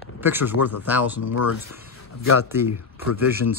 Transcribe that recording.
Picture's worth 1,000 words. I've got the provision